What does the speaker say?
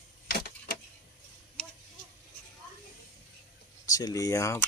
चलिए यहाँ।